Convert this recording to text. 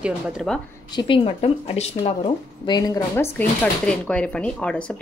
9 ரூபா. ஷிப்பிங் மட்டும் அடிஷ்னலாக வரும். வேணுங்கிறவங்க ஸ்க்ரீன்ஷாட் எடுத்து என்கொயரி பண்ணி ஆர்டர்ஸை.